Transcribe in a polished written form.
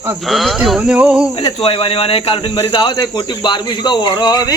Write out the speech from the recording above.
આ જુગો એવો ને એવો હું. એટલે ચોય વાની વાને કાલ ઉઠીને મરી જાવ તો એ ખોટી બારમું શું કહું ઓરો હવે.